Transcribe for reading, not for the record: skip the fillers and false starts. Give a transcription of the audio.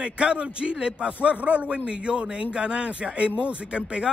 Karol G le pasó el rolo en millones, en ganancias, en música, en pegado.